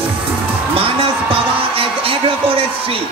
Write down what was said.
Manas Pawar as agroforestry.